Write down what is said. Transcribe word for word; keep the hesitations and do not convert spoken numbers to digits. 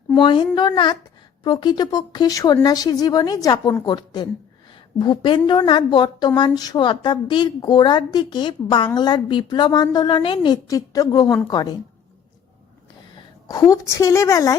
মহেন্দ্রনাথ প্রকৃতপক্ষে সন্ন্যাসী জীবনই যাপন করতেন। ভূপেন্দ্রনাথ বর্তমান শতাব্দীর গোড়ার দিকে বাংলার বিপ্লব আন্দোলনের নেতৃত্ব গ্রহণ করেন। খুব ছেলেবেলায়।